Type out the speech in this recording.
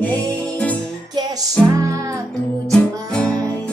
Que é chato demais.